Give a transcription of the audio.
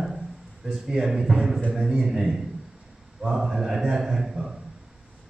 بس فيها 280 عين. واضح؟ الأعداد أكبر.